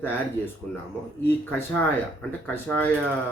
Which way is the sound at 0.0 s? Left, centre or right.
Centre.